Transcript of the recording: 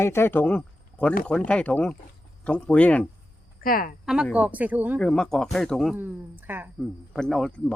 ใส่ถุงขนใส่ถุง ถุงปุ๋ยนั่น ค่ะ เอามากอกใส่ถุง เออมากอกใส่ถุง อืมค่ะ เพิ่นเอา